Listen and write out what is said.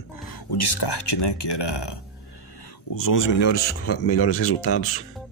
o descarte, né? Que era os 11 melhores resultados.